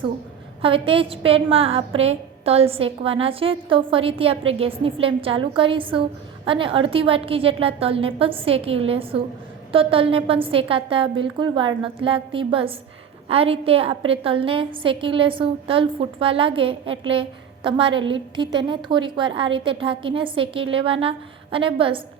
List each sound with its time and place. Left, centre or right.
0.6 s a woman's voice: right